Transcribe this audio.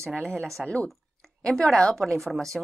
De la salud, empeorado por la información.